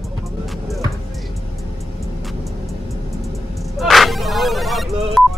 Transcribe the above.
My blood.